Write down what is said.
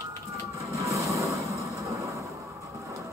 (no speech)